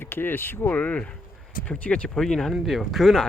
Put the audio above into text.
이렇게 시골 벽지같이 보이긴 하는데요. 그건.